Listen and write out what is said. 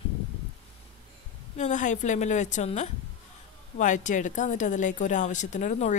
ഇനി ഒന്ന് ഹൈ ഫ്ലെയിമിൽ വെച്ചൊന്ന് വഴറ്റിയെടുക്കുക. എന്നിട്ട് അതിലേക്ക് ഒരു ആവശ്യത്തിനൊരു നുള്ള്.